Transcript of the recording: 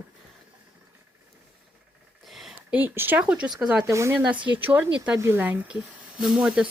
І ще хочу сказати, вони у нас є чорні та біленькі. Ви можете